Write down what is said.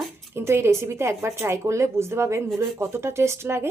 কিন্তু এই রেসিপিতে একবার ট্রাই করলে বুঝতে পারবেন মূলোর কতটা টেস্ট লাগে।